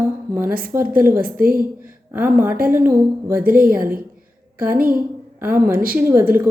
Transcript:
మనస్పర్ధలు వస్తే ఆ మాటలను వదిలేయాలి, కానీ ఆ మనిషిని వదులుకో.